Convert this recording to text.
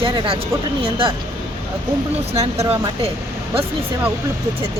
જ્યારે રાજકોટની અંદર કુંભનું સ્નાન કરવા માટે બસની સેવા ઉપલબ્ધ છે.